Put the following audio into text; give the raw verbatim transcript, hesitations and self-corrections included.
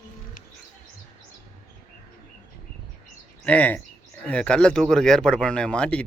அண்ணே, கல்லை தூக்குறதுக்கு ஏற்பாடு பண்ணணும், மாட்டிக்கிட்டு.